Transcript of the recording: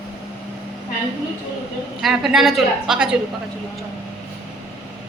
ফ্যানগুলো চলুক। হ্যাঁ, না না, চলুক, পাখা চলুক, পাখা চলুক, চল।